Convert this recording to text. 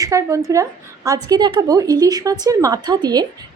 নমস্কার বন্ধুরা, আজকে দেখাবো ইলিশ মাছের মাথা দিয়ে।